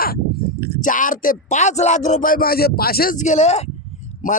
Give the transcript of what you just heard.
4 ते 5 लाख रुपये माझे पाशेच गेले. मला.